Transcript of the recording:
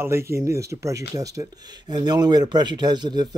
Leaking is to pressure test it. And the only way to pressure test it if